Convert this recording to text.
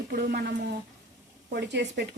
ఇప్పుడు మనము పొడి చేసి పెట్టుకున్న.